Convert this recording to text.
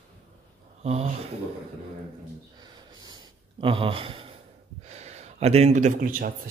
Ага. Оттуда протянули интернет. Ага. А де він буде включатися?